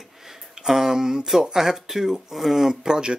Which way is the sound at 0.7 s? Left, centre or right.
Centre.